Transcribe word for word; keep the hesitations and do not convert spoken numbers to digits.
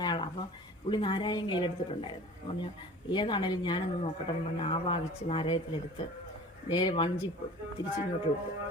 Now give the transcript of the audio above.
അയാളാണ്. അപ്പോൾ പുള്ളി നാരായൺ കയ്യിലെടുത്തിട്ടുണ്ടായിരുന്നു. പറഞ്ഞു, ഏതാണേലും ഞാനൊന്ന് നോക്കട്ടെ എന്ന് പറഞ്ഞ് ആവാഹിച്ച് നാരായത്തിലെടുത്ത് നേരെ വഞ്ചി തിരിച്ചിങ്ങോട്ട് വിട്ടു.